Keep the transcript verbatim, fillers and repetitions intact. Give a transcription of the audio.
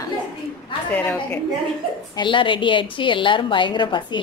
சரி, ஓகே, எல்லாம் ரெடி ஆயிடுச்சு. எல்லாரும் பயங்கர பசி.